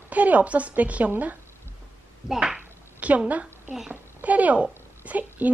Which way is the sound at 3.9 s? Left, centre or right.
Right.